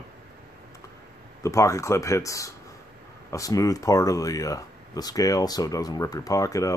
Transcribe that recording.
The pocket clip hits a smooth part of the scale so it doesn't rip your pocket up.